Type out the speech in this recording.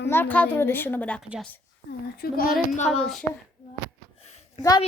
Bunlar kadro dışını bırakacağız. Çünkü oyunda Bunları kadro dışı. Gavi.